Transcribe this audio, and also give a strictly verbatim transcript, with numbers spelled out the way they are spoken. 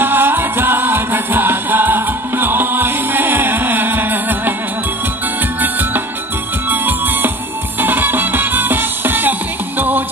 ชาชาชาชาน้อยแม่ จะพลิกดู